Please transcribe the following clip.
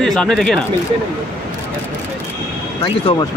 सामने देखिए ना। Thank you so much.